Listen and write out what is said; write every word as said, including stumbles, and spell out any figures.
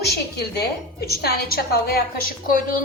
Bu şekilde üç tane çatal veya kaşık koyduğunuz